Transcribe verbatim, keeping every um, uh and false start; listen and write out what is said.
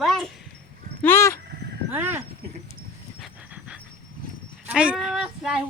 ไป มา มา ไอ้ มาใส่.